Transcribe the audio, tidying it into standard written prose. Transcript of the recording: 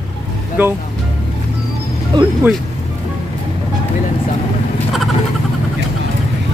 Go. Uy, uy.